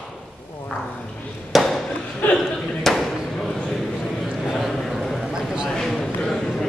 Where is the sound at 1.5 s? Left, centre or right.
Centre.